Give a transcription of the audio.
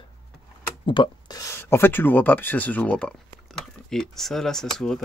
Ou pas. En fait, tu l'ouvres pas puisque ça ne s'ouvre pas. Et ça, là, ça s'ouvre pas.